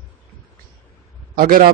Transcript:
अगर आप।